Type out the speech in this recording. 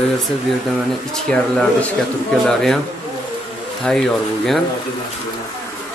Qolaversa, bu yerda mana ichkarilarda shkaturkalari ham tayyor bo'lgan.